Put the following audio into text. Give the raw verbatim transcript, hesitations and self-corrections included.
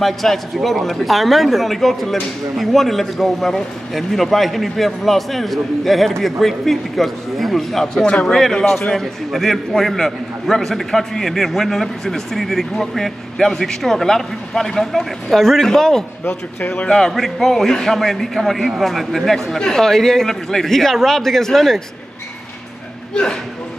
Mike Tyson to go to the Olympics. I remember. He didn't only go to the Olympics, he won the Olympic gold medal. And, you know, by Henry being from Los Angeles, that had to be a great feat because he was uh, born and bred in Los Angeles. And then for him to represent the country and then win the Olympics in the city that he grew up in, that was historic. A lot of people probably don't know that. Uh, Riddick Bowe. Meldrick Taylor. Uh, Riddick Bowe, he come in, he come on, he was on the, the next Olympics. Oh, eighty-eight. Olympics later. yeah. He got robbed against Lennox.